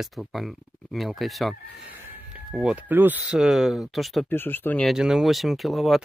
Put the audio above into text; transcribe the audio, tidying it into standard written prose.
По мелкой, все. Вот. Плюс то, что пишут, что не 1,8 киловатт.